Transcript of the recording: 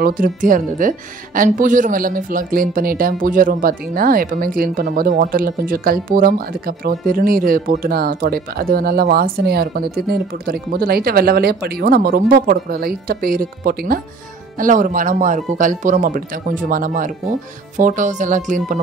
அவ்வளோ திருப்தியாக இருந்தது. அண்ட் பூஜை ரூம் எல்லாமே ஃபுல்லாக க்ளீன் பண்ணிட்டேன். பூஜை ரூம் பார்த்திங்கன்னா எப்போவுமே க்ளீன் பண்ணும்போது வாட்டரில் கொஞ்சம் கற்பூரம், அதுக்கப்புறம் திருநீர் போட்டு நான் துடைப்பேன். அது நல்லா வாசனையாக இருக்கும். அந்த திருநீர் போட்டு துடைக்கும் போது லைட்டாக வெள்ளை வெள்ளையாக படியும். நம்ம ரொம்ப போடக்கூடாது, லைட்டாக பேருக்கு போட்டிங்கன்னா நல்லா ஒரு மணமாக இருக்கும். கற்பூரம் அப்படி தான் கொஞ்சம் மணமாக இருக்கும். ஃபோட்டோஸ் எல்லாம் க்ளீன் பண்ணும்.